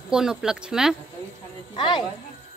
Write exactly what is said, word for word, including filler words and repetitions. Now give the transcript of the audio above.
कोन उपलक्ष्यमे? आइ।